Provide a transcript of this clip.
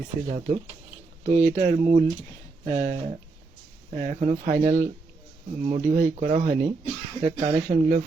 ধাতু। তো এটার মূল এখনো ফাইনাল মডিফাই করা হয়নি, তার কানেকশনগুলো।